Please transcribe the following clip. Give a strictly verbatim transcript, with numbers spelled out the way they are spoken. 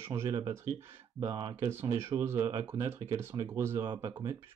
Changer la batterie, ben, quelles sont les choses à connaître et quelles sont les grosses erreurs à pas commettre, puisque